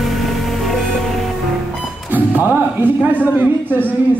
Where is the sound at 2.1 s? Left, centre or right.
Right.